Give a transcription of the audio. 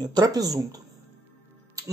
Трапезунд.